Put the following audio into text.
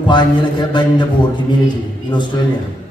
Kuany yen ke bɛ̈ny de Bor community in Australia.